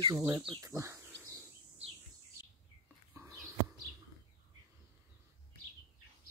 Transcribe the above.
Тяжелая ботва.